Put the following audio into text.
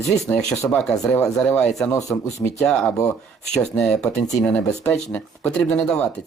Звісно, якщо собака заривається носом у сміття або в щось не потенційно небезпечне, потрібно не давати.